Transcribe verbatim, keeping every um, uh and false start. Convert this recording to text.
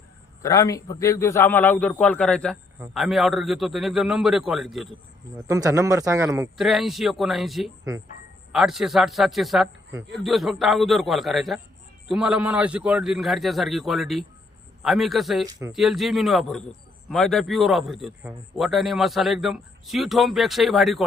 तर आम्ही फक्त एक दिवस आम्हाला अगोदर कॉल करायचा, आम्ही ऑर्डर घेतो आणि एकदम नंबर एक क्वालिटी देतो. मग तुमचा नंबर सांगा ना मग. त्र्याऐंशी एकोणऐंशी हं. आठशे साठ सातशे साठ. एक दिवस फक्त अगोदर कॉल करायचा. तुम्हाला म्हणावं अशी क्वालिटी, घरच्यासारखी क्वालिटी. आम्ही कसं आहे, तेल जेमिनी वापरतो, मैदा प्युअर वापरतो, वाटाणे मसाला एकदम स्वीट होमपेक्षाही भारी.